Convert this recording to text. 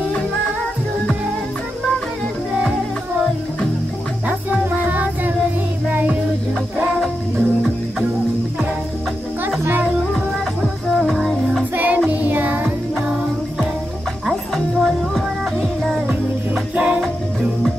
My heart to dance and permanent place for you. That's why my heart I believe that you do care, you do care. 'Cause my you are too so I don't fair me, I don't care. I sing for you and I be like you do care, do.